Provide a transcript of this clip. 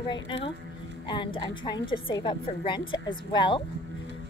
Right now, and I'm trying to save up for rent as well.